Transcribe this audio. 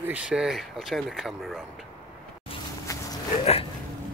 They say, I'll turn the camera round. Yeah.